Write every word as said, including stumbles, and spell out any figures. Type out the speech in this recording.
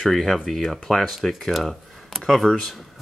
Sure you have the uh, plastic uh, covers.